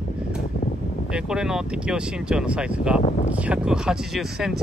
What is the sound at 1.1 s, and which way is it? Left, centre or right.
Speech, centre.